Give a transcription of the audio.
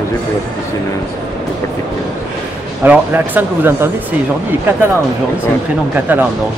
Pour la piscine en particulier. Alors l'accent que vous entendez, c'est Jordi est catalan. Jordi, c'est un prénom catalan. Donc.